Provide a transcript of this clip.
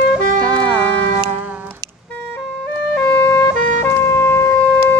(no speech)